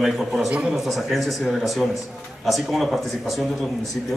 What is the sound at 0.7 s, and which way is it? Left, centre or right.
A man's voice, centre.